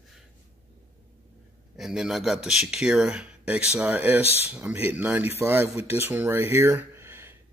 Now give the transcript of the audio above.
And then I got the Shakira XIS. I'm hitting 95 with this one right here.